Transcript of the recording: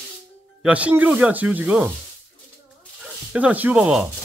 야, 신기록이야, 지우 지금. 혜선아, 지우 봐봐.